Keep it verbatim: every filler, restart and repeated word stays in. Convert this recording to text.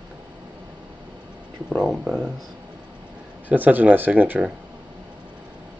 Jerome Bettis. He's got such a nice signature.